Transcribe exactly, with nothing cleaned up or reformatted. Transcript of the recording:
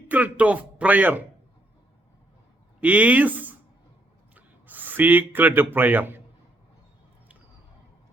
Secret of prayer is secret prayer.